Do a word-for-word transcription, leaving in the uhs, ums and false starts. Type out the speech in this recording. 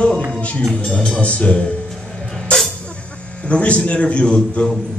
Astounding achievement, I must say. In a recent interview, the